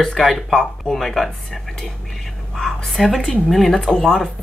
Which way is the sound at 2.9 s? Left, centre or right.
Centre.